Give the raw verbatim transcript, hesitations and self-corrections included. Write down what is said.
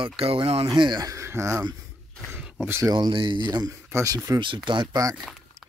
Going on here. Um, obviously all the um, passion fruits have died back.